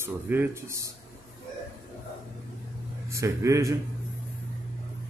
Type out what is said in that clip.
Sorvetes, cerveja.